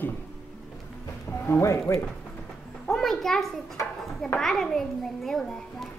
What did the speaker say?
No, wait, wait. Oh my gosh, the bottom is vanilla.